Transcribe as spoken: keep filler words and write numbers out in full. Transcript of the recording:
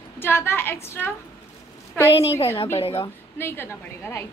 ज़्यादा एक्स्ट्रा पे नहीं करना पड़ेगा, नहीं करना पड़ेगा, राइट।